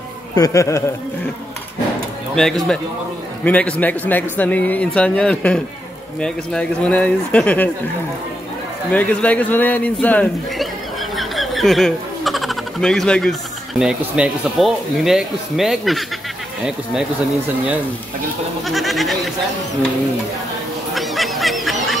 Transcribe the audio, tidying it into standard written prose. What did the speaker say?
Mekos, minekos, mekos, mekos na ni Insan yan. Mekos, mekos mo na yan, Insan. Mekos, mekos mo na yan, Insan. Mekos, mekos. Mekos, mekos na po. Minekos, mekos. Mekos, mekos na ni Insan yan. Tagal pala magluto nito, Insan.